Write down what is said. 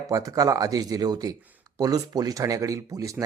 पथकाला आदेश दिले होते. Palus police ठाण्याकडील police.